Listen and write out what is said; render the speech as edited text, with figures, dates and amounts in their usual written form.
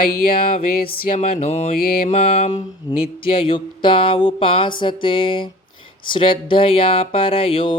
మయ్యావేశ్య మనో యే మాం నిత్యయుక్తా ఉపాసతే శ్రద్ధయా.